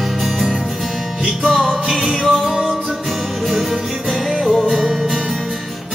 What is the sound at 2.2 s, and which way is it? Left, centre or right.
Music, centre.